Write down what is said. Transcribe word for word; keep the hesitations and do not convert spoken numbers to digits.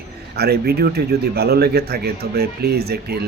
আর এই ভিডিওটি যদি ভালো লেগে থাকে তবে প্লিজ একটি।